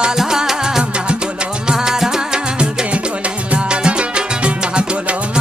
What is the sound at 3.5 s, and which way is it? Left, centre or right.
Music, right.